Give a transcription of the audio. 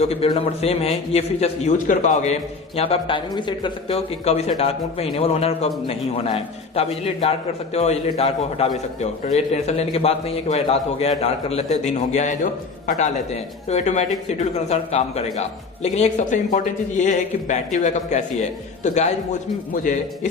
जो कि build number same है, ये फीचर्स यूज कर पाओगे। यहाँ पे आप टाइमिंग भी सेट कर सकते हो कि कब इसे डार्क मोड में इनेबल होना है और कब नहीं होना है। तो आप इजीली डार्क कर सकते हो और इजीली डार्क को हटा भी सकते हो। तो ये टेंशन लेने की बात नहीं है कि भाई रात हो गया है डार्क कर लेते हैं, दिन हो गया है जो हटा लेते हैं। तो ऑटोमेटिक शेड्यूल के अनुसार काम करेगा। लेकिन एक सबसे इंपॉर्टेंट चीज़ ये है कि बैटरी बैकअप कैसी है। तो गाइस मुझे इस